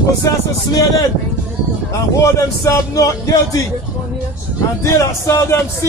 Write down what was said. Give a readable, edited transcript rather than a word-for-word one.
Possess and slay them, and hold themselves not guilty. And they that sell them.